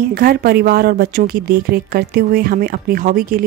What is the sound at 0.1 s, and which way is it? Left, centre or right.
A woman's voice, right.